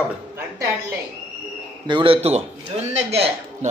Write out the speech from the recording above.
இந்த இவ்வளோ எடுத்துக்கோ.